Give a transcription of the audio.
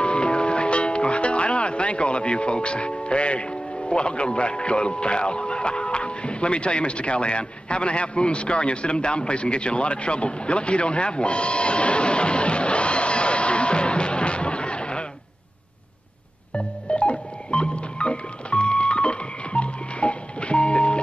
I don't know how to thank all of you folks. Hey, welcome back, little pal. Let me tell you, Mr. Callahan, having a half-moon scar in your sit-'em-down place can get you in a lot of trouble. You're lucky you don't have one.